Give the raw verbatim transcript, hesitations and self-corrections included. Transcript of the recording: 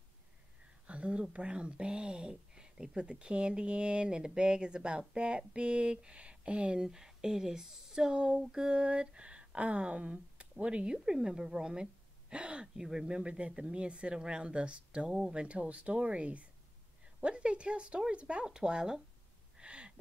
A little brown bag. They put the candy in, and the bag is about that big, and it is so good. Um, what do you remember, Roman? You remember that the men sit around the stove and told stories. What did they tell stories about, Twyla?